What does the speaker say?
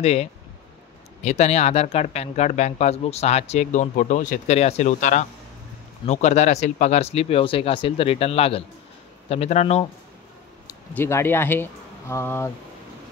येताना आधार card, PAN card, bank passbook, 6 check, 2 photo, शेतकरी असेल उतारा, नोकरदार असेल पगार स्लिप, व्यावसायिक असेल तर रिटर्न लागेल. तर मित्रांनो, जी गाडी आहे.